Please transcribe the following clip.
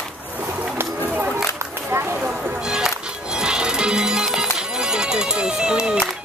I don't think this is.